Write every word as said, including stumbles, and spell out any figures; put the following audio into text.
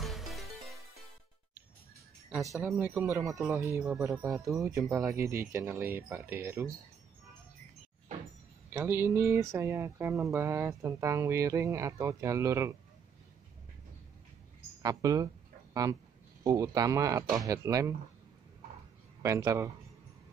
Assalamualaikum warahmatullahi wabarakatuh. Jumpa lagi di channel Pak Deru. Kali ini saya akan membahas tentang wiring atau jalur kabel lampu utama atau headlamp Panther.